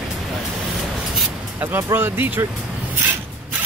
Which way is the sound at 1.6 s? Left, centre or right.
Right.